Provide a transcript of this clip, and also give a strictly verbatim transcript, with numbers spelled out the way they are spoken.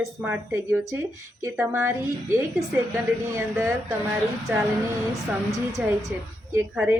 Smart થઈ ગયો છે કે તમારી એક સેકન્ડની અંદર તમારી ચાલને એ સમજી જાય છે કે ખરે.